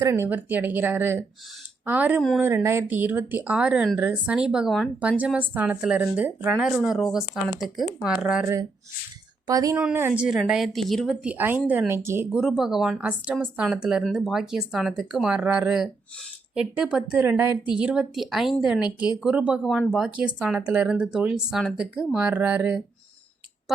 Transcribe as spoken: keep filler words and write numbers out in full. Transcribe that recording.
நிவர்த்தி அடைகிறாரு. ஆறு மூணு ரெண்டாயிரத்தி இருபத்தி ஆறு அன்று சனி பகவான் பஞ்சமஸ்தானத்திலிருந்து ரணருண ரோகஸ்தானத்துக்கு மாறுறாரு. பதினொன்று அஞ்சு ரெண்டாயிரத்தி இருபத்தி ஐந்து அன்னைக்கு குரு பகவான் அஷ்டமஸ்தானத்திலிருந்து பாக்கியஸ்தானத்துக்கு மாறுறாரு. எட்டு பத்து ரெண்டாயிரத்தி இருபத்தி ஐந்து அன்னைக்கு குரு பகவான் பாக்கியஸ்தானத்திலிருந்து தொழில் ஸ்தானத்துக்கு மாறுறாரு.